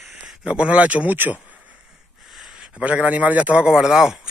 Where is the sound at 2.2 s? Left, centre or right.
Centre.